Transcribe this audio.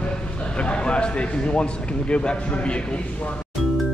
Okay, last day. Give me 1 second to go back to the vehicle.